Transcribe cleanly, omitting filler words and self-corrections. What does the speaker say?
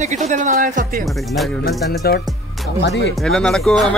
കിട്ടത്തില്ലെന്നാണ് സത്യം. എല്ലാം നടക്കുമോ?